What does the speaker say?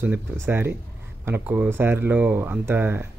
శారీ. మనకు శారీలో అంత.